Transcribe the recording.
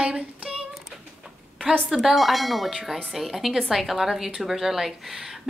Ding. Press the bell. I don't know what you guys say. I think it's like a lot of YouTubers are like,